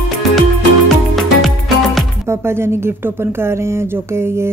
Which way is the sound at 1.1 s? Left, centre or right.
Centre.